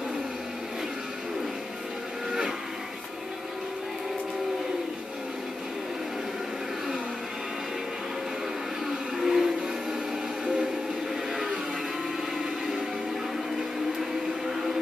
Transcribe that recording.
(no speech)